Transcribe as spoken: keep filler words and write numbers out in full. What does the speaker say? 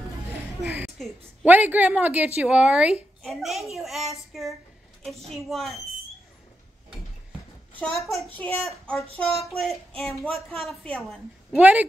Scoops. What did Grandma get you, Ari? And then you ask her if she wants chocolate chip or chocolate and what kind of filling. What did